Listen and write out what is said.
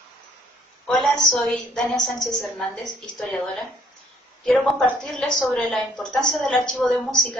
Hola, soy Dania Sánchez Hernández, historiadora. Quiero compartirles sobre la importancia del archivo de música.